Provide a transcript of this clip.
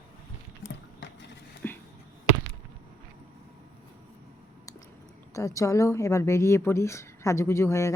তা চলো এবার বেরিয়ে পড়ি, সাজুগুজু হয়ে।